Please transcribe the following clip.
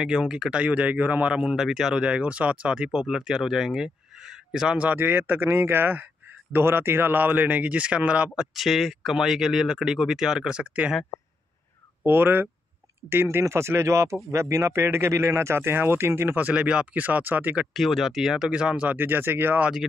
गेहूं की कटाई हो जाएगी और हमारा मुंडा भी तैयार हो जाएगा और साथ साथ ही पॉपुलर तैयार हो जाएंगे। किसान साथियों, ये तकनीक है दोहरा तिहरा लाभ लेने की, जिसके अंदर आप अच्छे कमाई के लिए लकड़ी को भी तैयार कर सकते हैं और तीन तीन फसलें जो आप बिना पेड़ के भी लेना चाहते हैं वो तीन तीन फसलें भी आपकी साथ साथ इकट्ठी हो जाती हैं। तो किसान साथियों, जैसे कि आज की।